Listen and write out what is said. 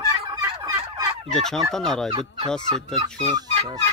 Инҷа чандта нарай? Дута, сета, чор.